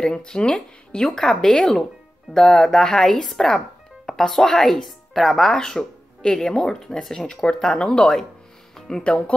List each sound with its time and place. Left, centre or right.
0.0 s speech: centre